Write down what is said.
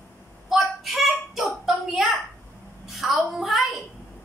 กดแค่จุดตรงเนี้ย ทำให้